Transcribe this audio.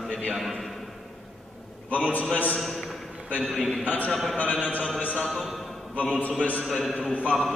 Eliana. Vă mulțumesc pentru invitația pe care ne-ați adresat-o, vă mulțumesc pentru faptul